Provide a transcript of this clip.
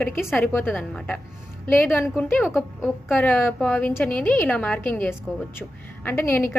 ఇక్కడికి సరిపోతుంది అనమాట. లేదు అనుకుంటే ఒక్క పావించ్ అనేది ఇలా మార్కింగ్ చేసుకోవచ్చు. అంటే నేను ఇక్కడ